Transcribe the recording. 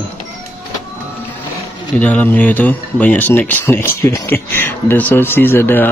Di dalamnya itu banyak snack-snack juga. Ada sosis, ada.